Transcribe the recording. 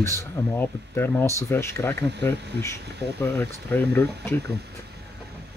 Es am Abend dermassen fest geregnet hat, ist der Boden extrem rutschig und